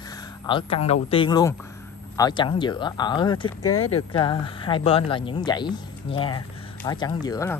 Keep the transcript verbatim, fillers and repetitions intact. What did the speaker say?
Ở căn đầu tiên luôn, ở chẵn giữa, ở thiết kế được uh, hai bên là những dãy nhà, ở chẵn giữa là.